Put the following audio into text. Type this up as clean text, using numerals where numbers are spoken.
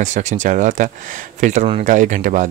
Construction चल रहा था। फिल्टर उन्होंने कहा 1 घंटे बाद।